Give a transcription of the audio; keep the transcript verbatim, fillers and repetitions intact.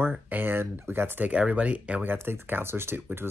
And we got to take everybody, and we got to take the counselors too, which was